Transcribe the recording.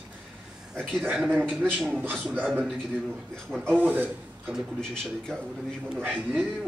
أكيد إحنا ما يمكنناش نبخسوا العمل اللي كيديروه الاخوان. اولا قبل كل شيء شركة، اولا يجب ان نحيي.